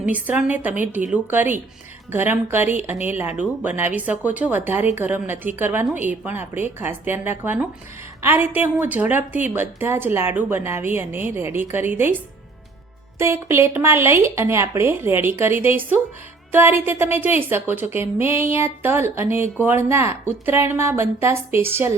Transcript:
મિશ્રણને તમે ઢીલું કરી, ગરમ કરી અને લાડુ બનાવી શકો છો. વધારે ગરમ નથી કરવાનું, એ પણ આપણે ખાસ ધ્યાન રાખવાનું. આ રીતે હું ઝડપથી બધા જ લાડુ બનાવી અને રેડી કરી દઈશ. તો એક પ્લેટમાં લઈ અને આપણે રેડી કરી દઈશું. તો આ રીતે તમે જોઈ શકો છો કે મેં અહીંયા તલ અને ગોળના ઉત્તરાયણમાં બનતા સ્પેશિયલ.